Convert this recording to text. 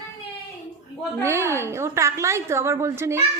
নেই, ও টাকলাই তো, আবার বলছে নেই।